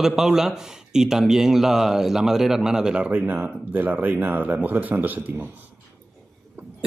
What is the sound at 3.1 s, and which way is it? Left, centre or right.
Speech, right.